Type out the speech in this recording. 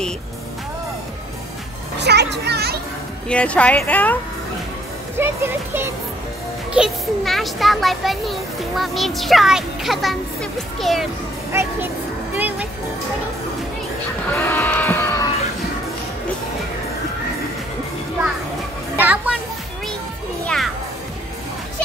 Oh. Should I try? You gonna try it now? Should I do it, kids? Kids, smash that like button if you want me to try, because I'm super scared. All right, kids, do it with me. Ready? 3. Bye. That one freaked me out.